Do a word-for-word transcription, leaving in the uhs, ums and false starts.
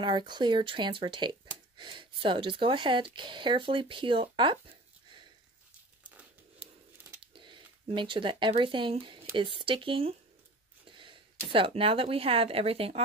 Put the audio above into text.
Our clear transfer tape. So just go ahead, carefully peel up. Make sure that everything is sticking. So now that we have everything